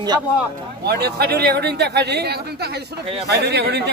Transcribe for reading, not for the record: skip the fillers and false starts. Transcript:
Side recording ta khaidi. Side recording ta.